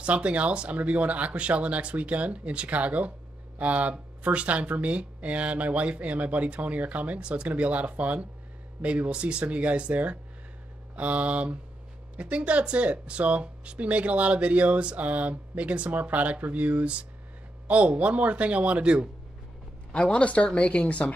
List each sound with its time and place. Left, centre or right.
0.0 s speech: right
19.9 s speech: left